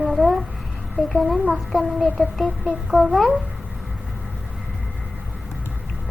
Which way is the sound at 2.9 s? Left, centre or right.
Centre.